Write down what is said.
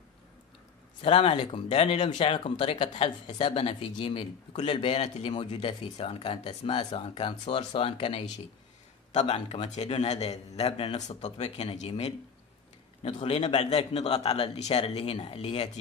السلام عليكم، دعوني اليوم اشرح لكم طريقة حذف حسابنا في جيميل بكل البيانات اللي موجودة فيه، سواء كانت أسماء، سواء كانت صور، سواء كان أي شيء. طبعا كما تشاهدون هذا ذهبنا لنفس التطبيق هنا جيميل، ندخل هنا، بعد ذلك نضغط على الإشارة اللي هنا اللي هي.